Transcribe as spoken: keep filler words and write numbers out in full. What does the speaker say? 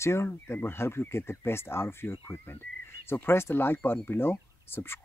Material that will help you get the best out of your equipment. So press the like button below, subscribe.